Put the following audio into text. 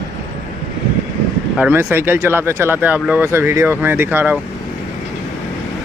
और मैं साइकिल चलाते चलाते आप लोगों से वीडियो में दिखा रहा हूँ।